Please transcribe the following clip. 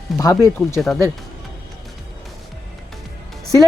ভাবিয়ে তুলছে তাদের। সিলেট।